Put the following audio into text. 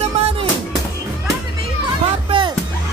The money. Pop it.